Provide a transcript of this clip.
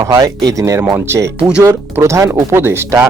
হয় এদিনের মঞ্চে। পুজোর প্রধান উপদেষ্টা।